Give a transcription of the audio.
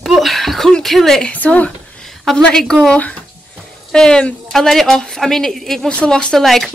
But I couldn't kill it, so I've let it go. I let it off. I mean, it must have lost a leg.